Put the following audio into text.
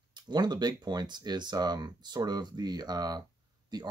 One of the big points is sort of the